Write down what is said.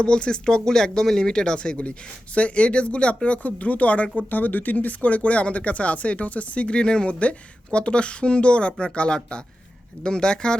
বলছি স্টকগুলি একদমই লিমিটেড আছে এগুলি। সো এই ড্রেসগুলি আপনারা খুব দ্রুত অর্ডার করতে হবে, 2-3 পিস করে করে আমাদের কাছে আছে। এটা হচ্ছে সি গ্রিনের মধ্যে, কতটা সুন্দর আপনার কালারটা একদম দেখার।